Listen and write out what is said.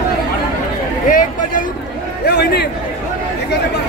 एक बजे ए वहिनी.